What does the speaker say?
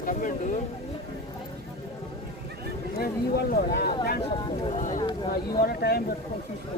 ఈ వల్ల ఈ వల్ల టైం పెట్టుకొని చూసుకో.